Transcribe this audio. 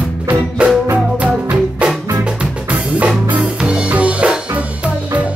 then you're alright with me. If you don't like the fire.